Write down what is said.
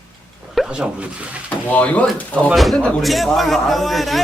다시 한번 보여주세요. 와, 이건 했는데 모르겠다. 아, 이거 아는데.